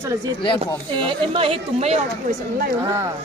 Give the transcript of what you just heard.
Lengkhawm. Ema hi tum mai a, poisa lai.